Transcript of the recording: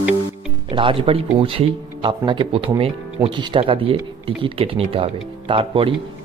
রাজবাড়ি পৌঁছেই আপনাকে প্রথমে 25 টাকা দিয়ে টিকিট কেটে নিতে হবে, তারপরই।